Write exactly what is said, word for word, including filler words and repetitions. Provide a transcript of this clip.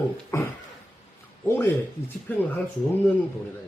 올해 이 집행을 할 수 없는 돈이다.